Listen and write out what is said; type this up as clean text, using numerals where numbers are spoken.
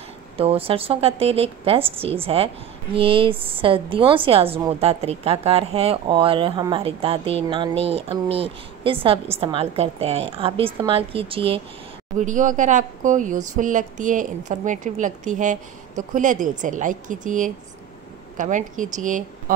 तो सरसों का तेल एक बेस्ट चीज़ है। ये सदियों से आज़मूदा तरीक़ाकार है और हमारी दादी, नानी, अम्मी ये सब इस्तेमाल करते हैं। आप भी इस्तेमाल कीजिए। वीडियो अगर आपको यूज़फुल लगती है, इन्फॉर्मेटिव लगती है तो खुले दिल से लाइक कीजिए, कमेंट कीजिए।